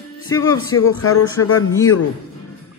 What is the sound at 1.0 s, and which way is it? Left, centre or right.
Speech, left.